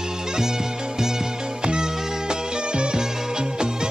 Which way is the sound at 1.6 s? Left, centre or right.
Centre.